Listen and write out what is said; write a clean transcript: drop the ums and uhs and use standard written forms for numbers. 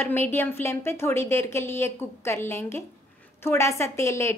और medium flame पे थोड़ी देर के लिए कुक कर लेंगे। थोड़ा सा तेल ऐड।